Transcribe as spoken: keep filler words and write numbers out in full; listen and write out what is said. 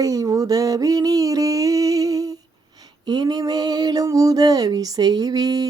உதவினீரே, இனிமேலும் உதவி செய்வீர்.